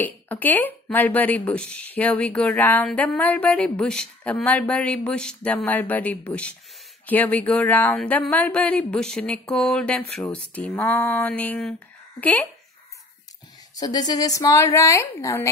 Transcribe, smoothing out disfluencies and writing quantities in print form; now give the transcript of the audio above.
Okay, mulberry bush. Here we go round the mulberry bush, the mulberry bush, the mulberry bush. Here we go round the mulberry bush in a cold and frosty morning. Okay, so this is a small rhyme. Now